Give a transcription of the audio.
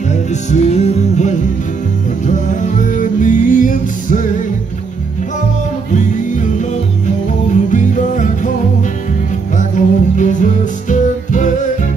And the city way are driving me insane. I wanna be alone, I wanna be back home, back on those western plains.